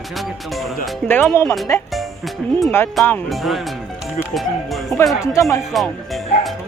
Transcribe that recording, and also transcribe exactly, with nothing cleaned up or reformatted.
생각했던 거랑 내가 먹으면 안 돼? 음, 맛있다. 사람이 먹는 거야. 입에 거품 뭐야? 오빠 이거 진짜 맛있어. 이제.